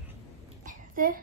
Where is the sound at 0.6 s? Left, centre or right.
Right.